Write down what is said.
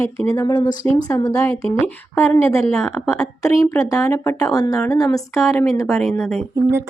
നമ്മൾ മുസ്ലിം സമുദായത്തിന് പറഞ്ഞതല്ല. അപ്പോൾ അത്രയും പ്രധാനപ്പെട്ട ഒന്നാണ് നമസ്കാരം എന്ന് പറയുന്നത്. ഇന്നത്തെ.